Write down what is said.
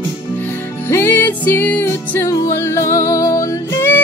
Leads you to a lonely.